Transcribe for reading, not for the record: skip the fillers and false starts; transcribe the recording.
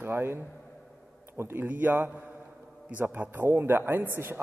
Schreien. Und Elia, dieser Patron der einzigartigen